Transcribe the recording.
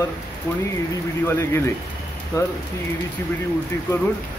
कोणी ईडी बीडीवाले गेले तर ती ईडीची बीडी उलटी करून.